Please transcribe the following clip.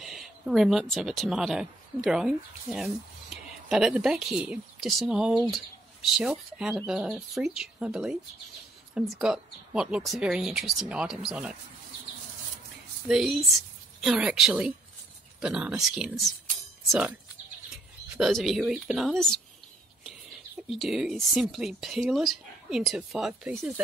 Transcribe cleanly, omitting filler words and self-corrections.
Remnants of a tomato growing. But at the back here, just an old shelf out of a fridge, I believe. And it's got what looks very interesting items on it. These are actually banana skins. So, for those of you who eat bananas, what you do is simply peel it into 5 pieces.